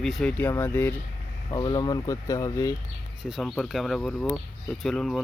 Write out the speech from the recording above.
বিষয়টি আমাদের অবলম্বন করতে হবে সে সম্পর্কে আমরা বলবো। তো চলুন।